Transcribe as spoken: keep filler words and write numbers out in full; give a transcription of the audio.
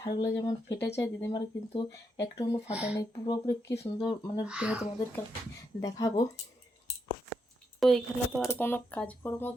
ধারগুলো যেমন ফেটে যায়, দিদিমার কিন্তু একটু ফাটেনি, পুরোপুরি কী সুন্দর মানে রুটি হয়, তোমাদেরকে দেখাবো। তো এখানে তো আর কোনো কাজকর্ম।